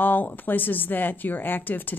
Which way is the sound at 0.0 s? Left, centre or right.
Left.